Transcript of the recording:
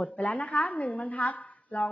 มดไปแล้วนะคะ1บรรทัดลอง